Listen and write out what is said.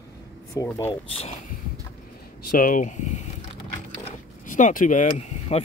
Four bolts. So it's not too bad.